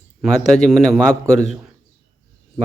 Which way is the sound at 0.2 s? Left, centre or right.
Centre.